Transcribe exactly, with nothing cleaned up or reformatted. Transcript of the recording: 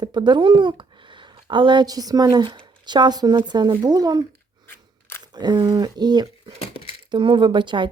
подарунок, але щось в мене часу на це не було. Е, і тому вибачайте.